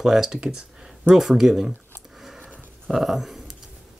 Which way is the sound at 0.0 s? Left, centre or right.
Centre.